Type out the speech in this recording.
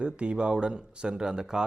தீபாவுடன் சென்ற அந்த கார்.